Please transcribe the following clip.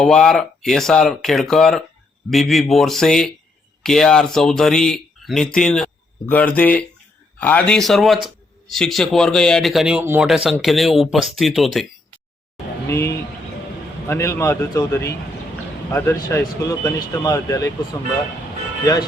Pawar, SR Khedkar, BB Borse, KR Chaudhari, Nitin Garde आदी सर्वच शिक्षक वर्ग या ठिकाणी मोठ्या संख्येने उपस्थित होते. मी अनिल महादू चौधरी, आदर्श हायस्कूल व कनिष्ठ महाविद्यालय कुसुंबा या.